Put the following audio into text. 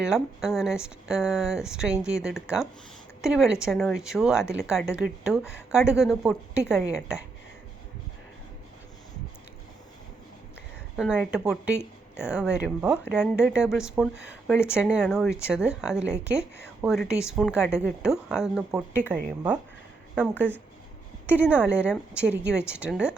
വെള്ളം അങ്ങനെ സ്ട്രെയിൻ ചെയ്തെടുക്കാം. ഇത്തിരി വെളിച്ചെണ്ണ ഒഴിച്ചു, അതിൽ കടുകിട്ടു. കടുകൊന്ന് പൊട്ടി കഴിയട്ടെ. നന്നായിട്ട് പൊട്ടി വരുമ്പോൾ 2 ടേബിൾ സ്പൂൺ വെളിച്ചെണ്ണയാണ് ഒഴിച്ചത്. അതിലേക്ക് 1 ടീസ്പൂൺ കടുകിട്ടു. അതൊന്ന് പൊട്ടി കഴിയുമ്പോൾ നമുക്ക് ഇത്തിരി നാളികേരം ചെരുകി വെച്ചിട്ടുണ്ട്.